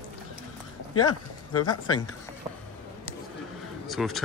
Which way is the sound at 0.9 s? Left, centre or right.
Left.